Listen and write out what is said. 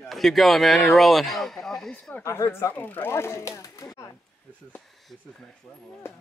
Keep going, man. You're rolling. I heard something. This is next level.